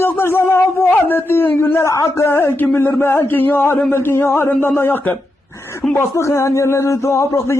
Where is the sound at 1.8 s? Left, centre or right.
Left.